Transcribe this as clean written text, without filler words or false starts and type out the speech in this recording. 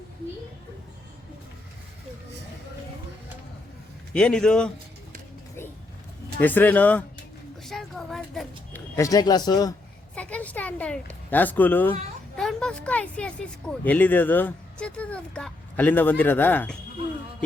ಏನಿದು? ಹೆಸರೇನು? ಕುಶಲ್ ಗೋವರ್ಧನ್. ಎಷ್ಟನೇ class? Second standard. ಯಾವ school? Don Bosco ICSE school. ಎಲ್ಲಿದೆ ಅದು? ಚಿತ್ರದುರ್ಗ. ಅಲ್ಲಿಂದ ಬಂದಿರೋದಾ?